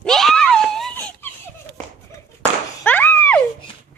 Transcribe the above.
นี่